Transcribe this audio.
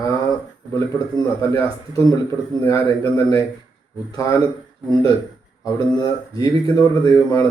വെളിപ്പെടുത്തുന്ന, തന്റെ അസ്തിത്വം വെളിപ്പെടുത്തുന്ന ആ രംഗം തന്നെ ഉത്ഥാനം ഉണ്ട്, അവിടുന്ന് ജീവിക്കുന്നവരുടെ ദൈവമാണ്.